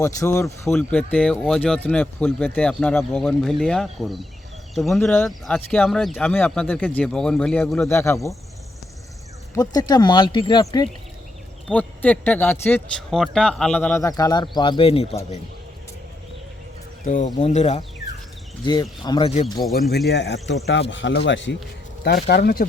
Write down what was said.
বছর ফুল পেতে, অযত্নে ফুল পেতে আপনারা বগনভেলিয়া করুন। তো বন্ধুরা, আজকে আমি আপনাদেরকে যে বগনভেলিয়াগুলো দেখাবো, প্রত্যেকটা মাল্টিগ্রাফটেড, প্রত্যেকটা গাছে 6টা আলাদা আলাদা কালার পাবেনই পাবেন। তো বন্ধুরা, যে আমরা যে বগনভেলিয়া এতটা ভালোবাসি তার কারণ হচ্ছে।